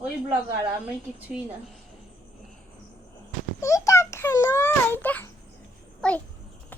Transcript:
ওই ব্লগার, আমি কিছুই না। এটা কেন? এটা ওই।